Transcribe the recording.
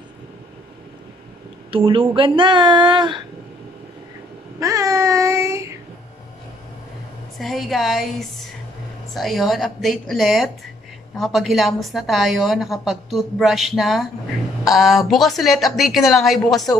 Tulugan na! Bye! So, hey guys! So, ayun, update ulit. Nakapaghilamos na tayo, nakapag-toothbrush na. Bukas ulit, update ko na lang kayo bukas sa